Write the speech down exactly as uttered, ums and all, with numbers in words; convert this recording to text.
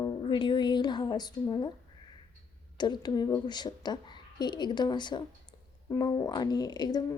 Video येईल हा आज तुम्हाला, तर तुम्ही बघू शकता की एकदम असं मऊ आणि एकदम.